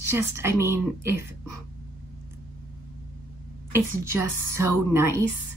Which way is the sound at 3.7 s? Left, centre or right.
Centre.